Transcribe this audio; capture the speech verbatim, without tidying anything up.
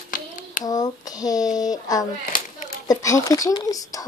Okay, um, the packaging is